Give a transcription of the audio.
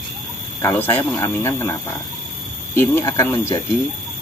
Kalau saya mengaminkan kenapa? Ini akan menjadi